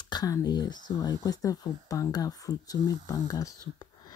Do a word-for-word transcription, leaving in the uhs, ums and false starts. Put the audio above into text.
can here. So I requested for banga fruit to make banga soup.